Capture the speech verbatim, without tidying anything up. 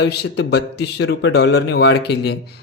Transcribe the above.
ते बत्तीसशे रुपये डॉलरने वाढ केली आहे.